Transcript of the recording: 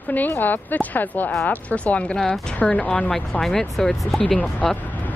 Opening up the Tesla app. First of all, I'm gonna turn on my climate so it's heating up.